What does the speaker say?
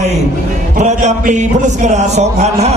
ประจำปีพุทธศักราช